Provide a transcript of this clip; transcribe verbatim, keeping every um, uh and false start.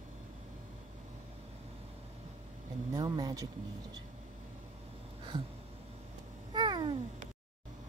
And no magic needed.